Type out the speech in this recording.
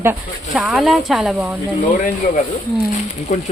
చాలా చాలా బాగుందండి. లో రేంజ్ లో కాదు, ఇంకొంచెం.